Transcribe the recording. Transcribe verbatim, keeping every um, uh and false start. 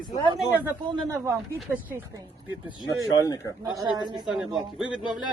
Звернення заповнено вам, підпис чистий. Підпис ще. Начальника. А, це списання Начальника, ну. бланків. Ви відмовляєте?